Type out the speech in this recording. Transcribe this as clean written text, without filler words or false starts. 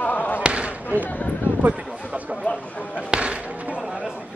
帰ってきますね、確かに。